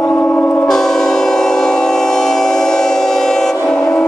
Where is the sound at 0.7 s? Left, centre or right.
Centre.